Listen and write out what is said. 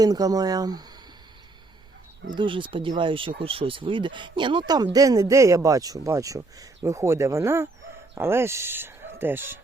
Моя. Дуже сподіваюся, що хоч щось вийде. Ні, ну там де-не-де я бачу, виходить вона, але ж теж.